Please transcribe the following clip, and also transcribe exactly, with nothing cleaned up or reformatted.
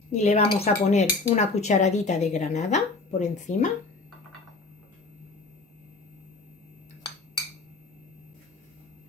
Y le vamos a poner una cucharadita de granada por encima.